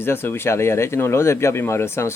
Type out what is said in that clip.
ဆိုပြီးရှာလိုက်ရတယ်ကျွန်တော်လောဆယ်ပြပေးမှာတော့ Samsung။